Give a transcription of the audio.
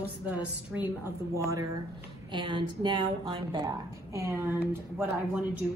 The stream of the water, and now I'm back. And what I want to do